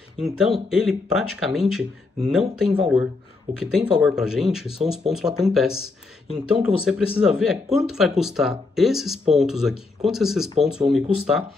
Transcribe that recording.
Então, ele praticamente não tem valor. O que tem valor para a gente são os pontos Latam Pass. Então, o que você precisa ver é quanto vai custar esses pontos aqui, quantos esses pontos vão me custar.